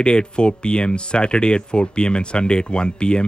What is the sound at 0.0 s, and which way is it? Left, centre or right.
Speech, left.